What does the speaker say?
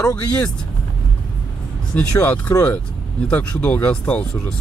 Дорога есть? Ничего, откроют. Не так уж и долго осталось уже.